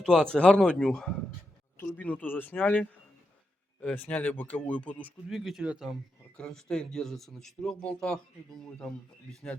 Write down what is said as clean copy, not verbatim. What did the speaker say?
Ситуация. Гарного дню. Турбину тоже сняли. Сняли боковую подушку двигателя. Там кронштейн держится на четырех болтах. Я думаю, там объяснять.